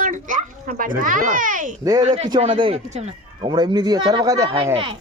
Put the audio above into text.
দে দে, কিছু না দে। আমরা এমনি দিয়ে চার বাকা দে। হ্যাঁ হ্যাঁ।